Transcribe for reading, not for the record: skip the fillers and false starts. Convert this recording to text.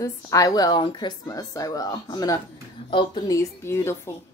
I will on Christmas. I will. I'm going to open these beautiful